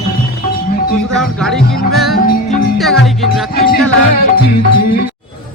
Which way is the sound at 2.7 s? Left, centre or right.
Centre.